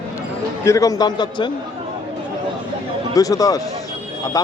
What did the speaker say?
কিরকম দাম চাচ্ছেন? 210। আর দাম।